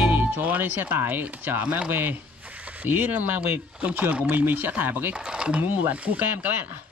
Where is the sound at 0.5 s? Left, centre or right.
Right.